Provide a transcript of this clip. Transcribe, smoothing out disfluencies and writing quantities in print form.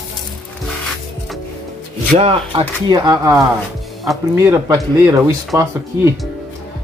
Já aqui a primeira prateleira, o espaço aqui.